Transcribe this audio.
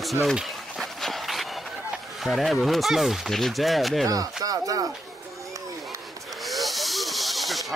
Slow. Try that hook slow. But it jab there though. Time.